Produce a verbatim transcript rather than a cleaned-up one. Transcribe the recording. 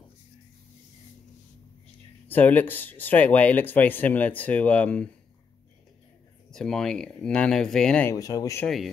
So it looks straight away, it looks very similar to um, to my Nano V N A, which I will show you.